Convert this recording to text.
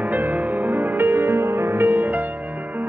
(no speech)